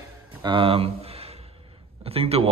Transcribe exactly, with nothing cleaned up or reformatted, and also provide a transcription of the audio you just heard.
Um, I think the